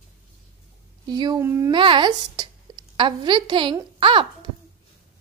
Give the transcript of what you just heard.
You messed everything up.